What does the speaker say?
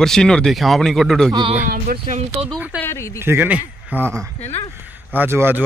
बरसीन और देखा अपनी को डोगी। हाँ, बरसीम तो दूर तैयारी। ठीक है नहीं? हाँ। है ना। आज।